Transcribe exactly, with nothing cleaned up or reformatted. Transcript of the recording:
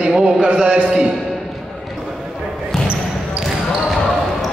Teamu Łukasz Zalewski.